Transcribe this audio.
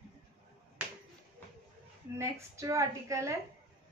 Next जो article है।